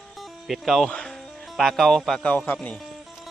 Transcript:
เป็ดเก่า ปลาเก่าปลาเก่าครับนี่